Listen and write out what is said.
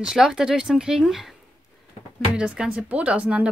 Den Schlauch da durch zum Kriegen. Müssen wir das ganze Boot auseinander.